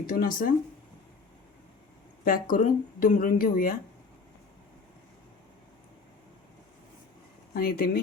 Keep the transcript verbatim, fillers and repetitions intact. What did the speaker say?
इथून असं पॅक करून दुमडून घेऊया. आणि इथे मी.